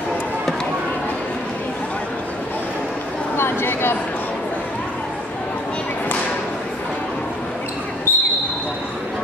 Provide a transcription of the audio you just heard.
Come on, Jacob.